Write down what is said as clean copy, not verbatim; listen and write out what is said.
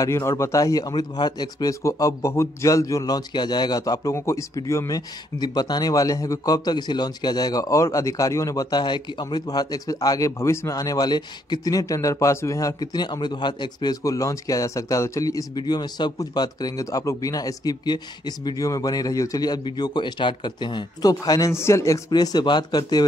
और बताइए अमृत भारत एक्सप्रेस को अब बहुत जल्द जो लॉन्च किया जाएगा। तो आप लोगों को इस वीडियो में बताने वाले हैं कि कब तक इसे लॉन्च किया जाएगा। और अधिकारियों ने बताया है कि अमृत भारत एक्सप्रेस आगे भविष्य में आने वाले कितने टेंडर पास हुए हैं और कितने अमृत भारत एक्सप्रेस को लॉन्च किया जा सकता है। तो चलिए इस वीडियो में सब कुछ बात करेंगे, तो आप लोग बिना स्किप किए इस वीडियो में बने रहिए। चलिए अब वीडियो को स्टार्ट करते हैं। तो फाइनेंशियल एक्सप्रेस से बात करते हुए।